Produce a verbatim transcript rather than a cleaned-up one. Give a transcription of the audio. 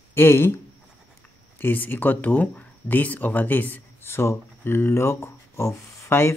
A is equal to this over this. So log of five.